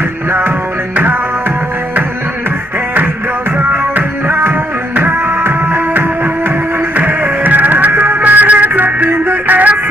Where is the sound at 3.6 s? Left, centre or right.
Right.